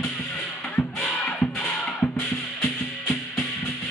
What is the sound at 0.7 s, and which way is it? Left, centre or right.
Music, left.